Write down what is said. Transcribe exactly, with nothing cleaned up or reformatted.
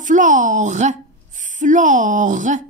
Flore, flore.